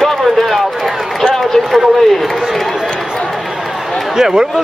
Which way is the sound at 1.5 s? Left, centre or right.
Centre.